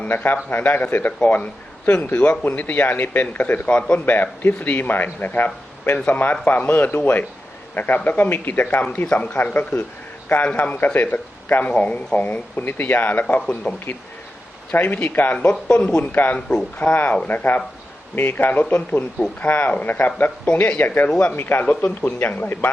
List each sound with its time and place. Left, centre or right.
0.1 s speech: left
13.7 s speech: centre
14.7 s speech: left
15.4 s speech: centre
16.1 s speech: left
20.7 s speech: left